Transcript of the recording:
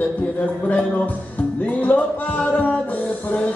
Tiene el freno, ni lo para de.